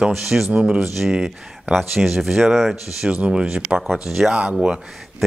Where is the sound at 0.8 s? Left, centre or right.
Centre.